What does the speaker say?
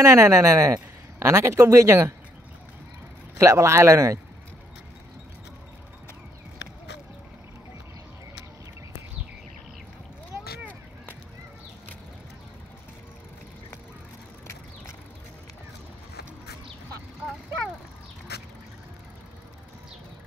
ណែណែណែណែអាណាកាច់កូនវាអញ្ចឹងធ្លាក់បន្លាយលើហ្នឹងហើយ។